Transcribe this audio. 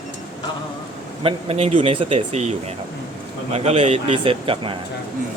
อ๋อ มันยังอยู่ใน state C อยู่ไงครับ มันก็เลย reset กลับมา ใช่ อืม